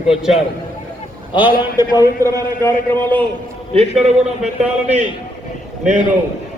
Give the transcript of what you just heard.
వచ్చారు. అలాంటి పవిత్రమైన కార్యక్రమాలు ఇక్కడ కూడా పెట్టాలని నేను.